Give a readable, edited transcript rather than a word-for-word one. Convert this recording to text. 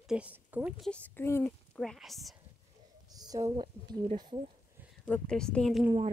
This gorgeous green grass. So beautiful. Look, there's standing water.